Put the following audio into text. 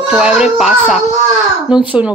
8 euro e passa non sono.